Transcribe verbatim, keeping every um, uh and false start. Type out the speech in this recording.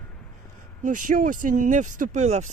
Ну, ще осінь не вступила в.